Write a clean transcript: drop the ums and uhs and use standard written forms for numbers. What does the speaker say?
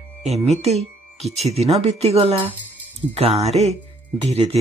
ଏମିତି କିଛି ଦିନ ବିତିଗଲା। ଗାଁରେ ଧୀରେ ଧୀରେ।